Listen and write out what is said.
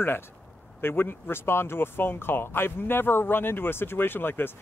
Internet. They wouldn't respond to a phone call. I've never run into a situation like this.